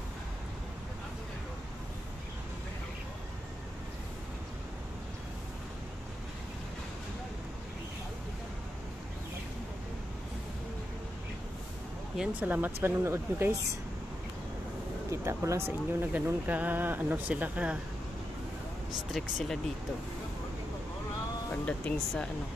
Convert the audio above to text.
Yan, salamat sa panonood nyo, guys. Kita ko lang sa inyo na ganun ka, ano sila ka, strict sila dito. Pagdating sa ano.